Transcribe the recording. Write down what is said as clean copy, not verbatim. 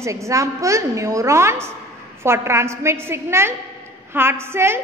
Example, neurons for transmit signal, heart cell.